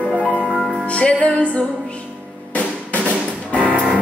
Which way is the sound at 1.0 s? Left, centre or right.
Left.